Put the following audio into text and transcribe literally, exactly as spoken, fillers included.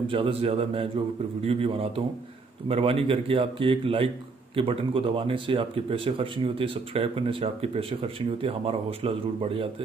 ज़्यादा से ज़्यादा मैं जो फिर वीडियो भी बनाता हूँ। तो मेहरबानी करके आपके एक लाइक के बटन को दबाने से आपके पैसे खर्च नहीं होते, सब्सक्राइब करने से आपके पैसे खर्च नहीं होते, हमारा हौसला ज़रूर बढ़ जाता है।